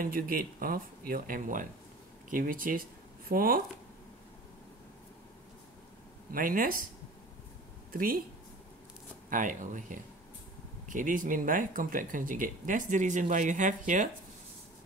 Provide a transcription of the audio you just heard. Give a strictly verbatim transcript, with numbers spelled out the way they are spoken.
Conjugate of your M one, okay, which is four minus three i over here. Okay, this mean by complex conjugate. That's the reason why you have here.